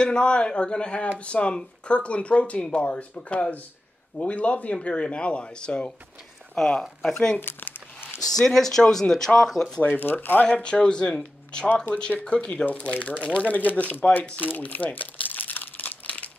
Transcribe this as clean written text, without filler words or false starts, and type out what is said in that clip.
And I are going to have some Kirkland protein bars because, well, we love the Imperium Ally. So I think Sid has chosen the chocolate flavor. I have chosen chocolate chip cookie dough flavor, and we're going to give this a bite and see what we think.